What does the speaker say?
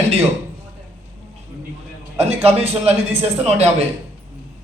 ఎన్డిఓ అన్ని కమిషన్లు అన్ని తీసేస్తే 150.